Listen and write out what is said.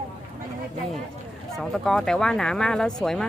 นี่สองตะกอแต่ว่าหนามากแล้วสวยมาก